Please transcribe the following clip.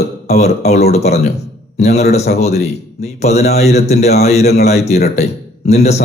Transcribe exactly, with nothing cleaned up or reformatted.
അവർ അവളോട് പറഞ്ഞു, ഞങ്ങളുടെ സഹോദരി, നീ പതിനായിരത്തിന്റെ ആയിരങ്ങളായി തീരട്ടെ. നിന്റെ.